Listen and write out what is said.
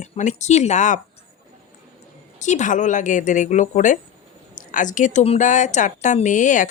মানে কি লাভ, কি ভালো লাগে এদের এগুলো করে। আজকে তোমরা চারটা মেয়ে।